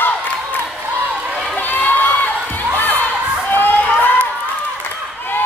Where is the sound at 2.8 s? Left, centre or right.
Left.